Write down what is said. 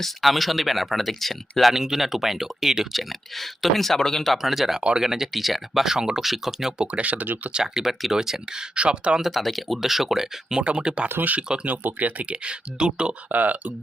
আমি সন্দীপ, আপনারা দেখছেন learning Duniya 2.0 YouTube channel. তো ফ্রেন্ডস, আবারও কিন্তু আপনারা যারা অর্গানাইজার টিচার বা সংগঠক শিক্ষক নিয়োগ প্রক্রিয়ার সাথে যুক্ত চাকরি প্রার্থী রয়েছেন, সপ্তাহান্তে তাদেরকে উদ্দেশ্য করে মোটামুটি প্রাথমিক শিক্ষক নিয়োগ প্রক্রিয়া থেকে দুটো